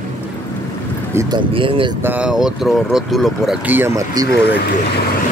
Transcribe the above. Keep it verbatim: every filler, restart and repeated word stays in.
Y también está otro rótulo por aquí llamativo de que